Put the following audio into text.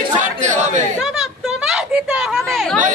ছাড়তে হবে। জবাব তোমায় দিতে হবে।